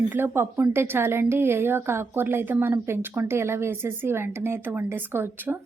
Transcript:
ఇంట్లో పప్పు ఉంటే చాలండి, ఏయో ఒక ఆకుకూరలు అయితే మనం పెంచుకుంటే ఇలా వేసేసి వెంటనే అయితే వండేసుకోవచ్చు.